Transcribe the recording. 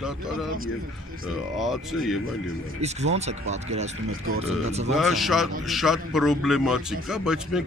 Դատարան եւ ԱԱՑ եւ այլ եւ այլն։ Իսկ ո՞նց եք պատկերացնում այդ գործընթացը, ո՞նց է։ Դա շատ շատ պրոբլեմատիկ է, բայց մենք